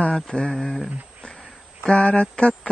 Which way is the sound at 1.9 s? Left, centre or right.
Left.